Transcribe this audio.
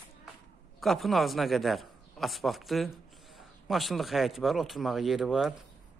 Qapının ağzına qədər asfaltlı, maşınlıq həyəti var, oturmağa yeri var.